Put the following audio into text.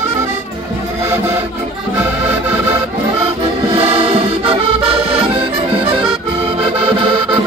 (no speech)